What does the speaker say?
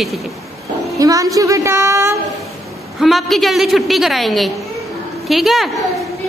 ठीक है। हिमांशु बेटा, हम आपकी जल्दी छुट्टी कराएंगे, ठीक है?